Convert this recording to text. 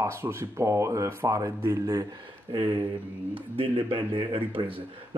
Basso si può fare delle belle riprese.